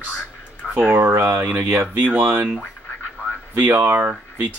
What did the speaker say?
For you know, you have V1, VR, V2.